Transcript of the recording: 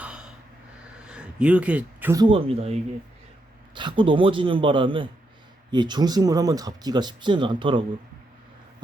이렇게 죄송합니다. 이게 자꾸 넘어지는 바람에 이 중심을 한번 잡기가 쉽지는 않더라고요.